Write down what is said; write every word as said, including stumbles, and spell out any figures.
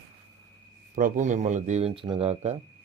ప్రభు మిమ్మల్ని దీవించునుగాక.